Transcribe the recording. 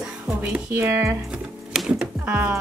Over here.